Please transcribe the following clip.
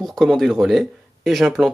Pour commander le relais et j'implante.